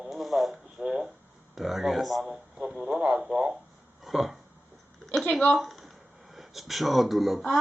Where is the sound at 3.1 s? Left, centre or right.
Centre.